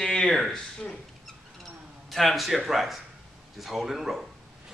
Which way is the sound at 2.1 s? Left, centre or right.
Centre.